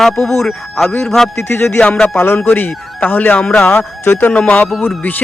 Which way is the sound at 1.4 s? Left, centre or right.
Left.